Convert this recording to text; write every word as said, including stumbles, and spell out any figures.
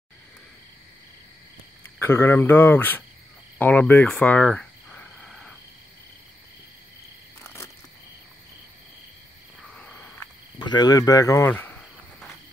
Cooking them dogs on a big fire. Put that lid back on.